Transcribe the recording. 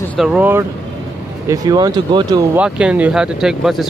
This is the road. If you want to go to Wakhen, you have to take buses.